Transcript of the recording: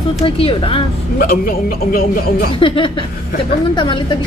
Hay que llorar. Te pongo un tamalito aquí.